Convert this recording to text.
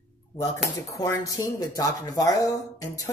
Welcome to Quarantine with Dr. Navarro and Tony.